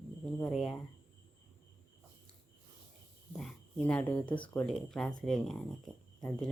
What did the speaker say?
പിന്നെ പറയുക, ഇതാ ഈ നടുവത്തെ സ്കൂളിൽ ക്ലാസ്സിൽ ഞാനൊക്കെ അതിൽ.